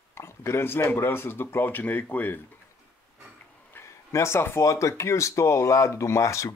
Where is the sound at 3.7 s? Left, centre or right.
Left.